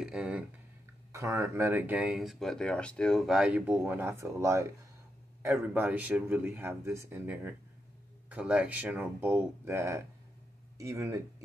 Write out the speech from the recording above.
In current metagames, but they are still valuable, and I feel like everybody should really have this in their collection or bolt, that even